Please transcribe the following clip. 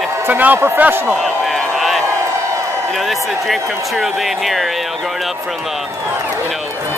To now professional. Oh man, this is a dream come true being here. You know, growing up from you know,